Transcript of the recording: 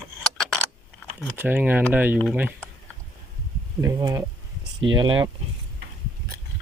ยังใช้งานได้อยู่ไหม หรือว่าเสียแล้ว